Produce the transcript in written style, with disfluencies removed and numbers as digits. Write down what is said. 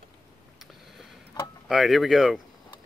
All right, here we go.